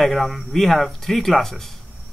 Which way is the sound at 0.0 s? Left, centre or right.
Centre.